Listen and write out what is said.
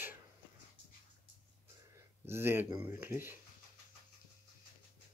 Sehr gemütlich.